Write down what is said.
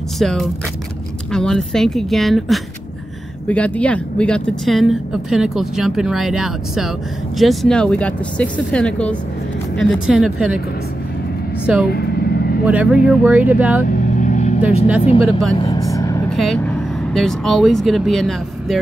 So I want to thank again. We got the 10 of Pentacles jumping right out. So just know we got the 6 of Pentacles and the 10 of Pentacles. So whatever you're worried about, there's nothing but abundance, okay? There's always going to be enough.